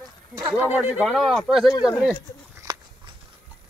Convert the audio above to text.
जो मर्जी खाना, पैसे की गल नहीं।